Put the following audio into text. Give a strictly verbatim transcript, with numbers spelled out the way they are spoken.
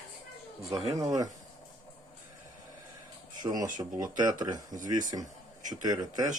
Загинули. Що в нас ще було? Тетри з вісім чотири теж.